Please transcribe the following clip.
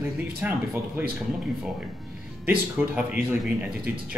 Leave town before the police come looking for him. This could have easily been edited to